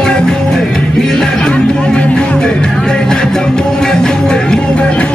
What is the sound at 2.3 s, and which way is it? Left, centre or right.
Music, centre.